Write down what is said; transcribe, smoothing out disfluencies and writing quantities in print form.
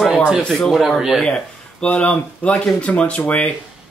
Scientific, whatever, yeah. But without giving too much away,